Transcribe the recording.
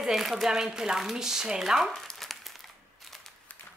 Presento ovviamente la miscela.